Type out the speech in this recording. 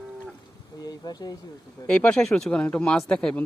এই পাশে এসে উঁচু করেন, একটু মাছ দেখাই।